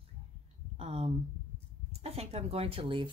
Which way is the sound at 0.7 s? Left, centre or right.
Right.